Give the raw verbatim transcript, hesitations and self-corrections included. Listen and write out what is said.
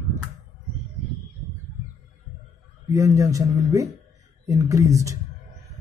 P N junction will be increased.